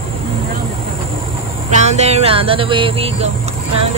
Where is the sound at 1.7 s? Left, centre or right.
Right.